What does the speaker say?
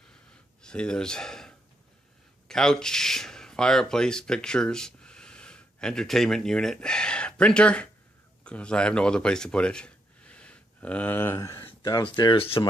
See, there's couch, fireplace, pictures, entertainment unit, printer, because I have no other place to put it. Downstairs to